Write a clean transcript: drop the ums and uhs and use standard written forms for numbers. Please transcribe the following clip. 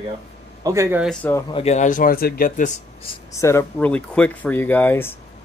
Okay guys, so again, I just wanted to get this set up really quick for you guys.